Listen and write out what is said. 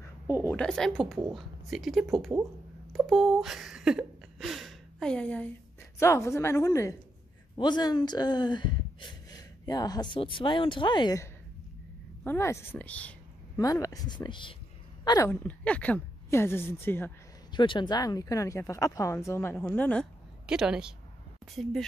Oh, oh, da ist ein Popo. Seht ihr den Popo? Popo! Eieiei. So, wo sind meine Hunde? Wo sind, ja, Hasso 2 und 3? Man weiß es nicht. Man weiß es nicht. Ah, da unten. Ja, komm. Ja, da sind sie ja. Ich wollte schon sagen, die können doch nicht einfach abhauen, so meine Hunde, ne? Geht doch nicht.